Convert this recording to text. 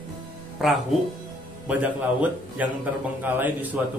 Perahu bajak laut yang terbengkalai di suatu